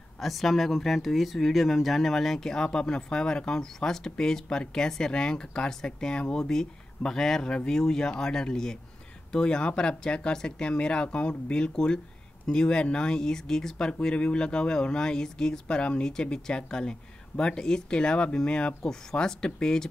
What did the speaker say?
अस्सलाम वालेकुम फ्रेंड, तो इस वीडियो में हम जानने वाले हैं कि आप अपना fibre account first page पर कैसे रैंक कर सकते हैं, वो भी बग़ैर रिव्यू या ऑर्डर लिए। तो यहाँ पर आप चेक कर सकते हैं, मेरा अकाउंट बिल्कुल न्यू है, ना ही इस गिग्स पर कोई रिव्यू लगा हुआ है और ना ही इस गिग्स पर। आप नीचे भी चेक कर लें। बट इसके अलावा भी मैं आपको फर्स्ट पेज।